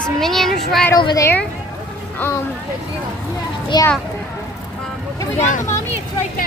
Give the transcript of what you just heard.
Minions right over there. Yeah. Can we go to mommy? It's right there.